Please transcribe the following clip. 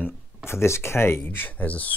For this cage, there's a